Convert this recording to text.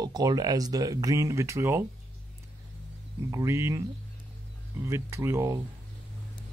Called as the green vitriol. Green vitriol.